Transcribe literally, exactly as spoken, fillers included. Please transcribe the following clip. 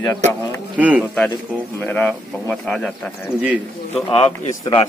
जाता हूँ, दो तारीख को मेरा बहुमत आ जाता है जी, तो आप इस रास्ते।